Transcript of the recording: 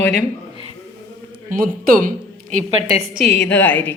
മോനും മുത്തും ഇപ്പം ടെസ്റ്റ് ചെയ്യുന്നതായിരിക്കും.